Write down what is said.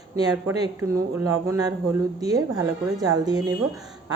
নেওয়ার পরে একটু লবণ আর হলুদ দিয়ে ভালো করে জাল দিয়ে নেব।